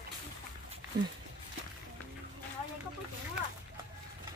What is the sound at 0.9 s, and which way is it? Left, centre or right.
Speech, right.